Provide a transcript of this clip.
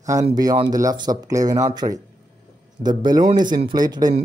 and beyond the left subclavian artery. The balloon is inflated in